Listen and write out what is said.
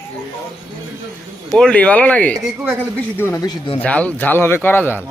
Poultry ভালো নাকি? খালি বেশি দিও না, বেশি দিও না। ঝাল ঝাল হবে, করা ঝাল।